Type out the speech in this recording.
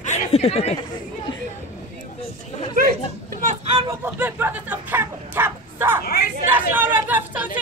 The most honorable big brothers of Kappa Kappa Psi. National Honor.